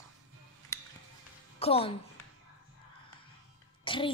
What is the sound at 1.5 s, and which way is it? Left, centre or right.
Speech, centre.